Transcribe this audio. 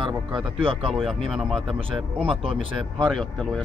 Arvokkaita työkaluja nimenomaan tämmöiseen omatoimiseen harjoitteluun. Ja